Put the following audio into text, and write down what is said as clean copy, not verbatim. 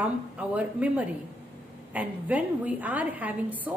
From our memory. And when we are having so